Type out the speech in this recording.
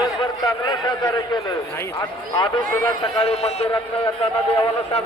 दिवसभर चांगलं सहकार्य केलं. आम्ही सुद्धा सकाळी मंदिरात येताना देवाला.